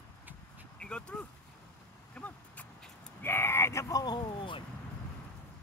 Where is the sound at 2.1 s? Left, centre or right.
Centre.